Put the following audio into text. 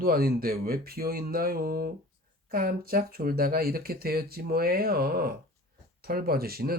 아닌데 왜 비어 있나요? 깜짝 졸다가 이렇게 되었지 뭐예요. 털보 아저씨는.